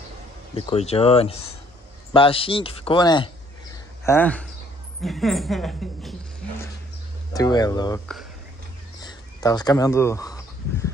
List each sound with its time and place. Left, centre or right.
0.6 s a man's voice: centre
7.3 s a man's voice: centre
9.0 s a sound: centre